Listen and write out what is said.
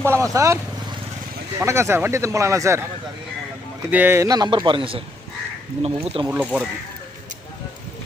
போகலாமா சார்? வணக்கம் சார், வண்டி எடுத்துன்னு போகலாங்களா சார்? இது என்ன நம்பர் பாருங்கள் சார். இது நம்ம உபத்திரம் உள்ள போகிறது.